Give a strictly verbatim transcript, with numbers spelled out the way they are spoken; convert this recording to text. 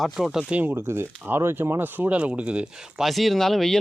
காற்றோட்டத்தையும் கொடுக்குது, ஆரோக்கியமான சூழலை கொடுக்குது. பசி இருந்தாலும் வெயில்.